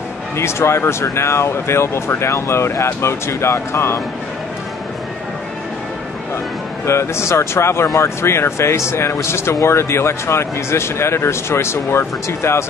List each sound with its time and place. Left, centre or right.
0.4 s speech: left
6.9 s speech: left